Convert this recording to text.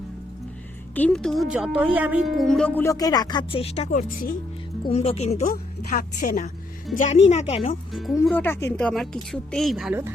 কিন্তু যতই আমি কুমড়োগুলোকে রাখার চেষ্টা করছি, কুমড়ো কিন্তু থাকছে না। জানি না কেন কুমড়োটা কিন্তু আমার কিছুতেই ভালো।